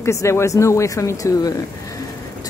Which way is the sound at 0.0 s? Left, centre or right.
Left.